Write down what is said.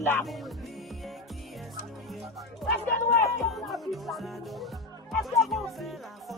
La pou mwen. Èske nou wè èske nou ap viv la? Èske gon vi?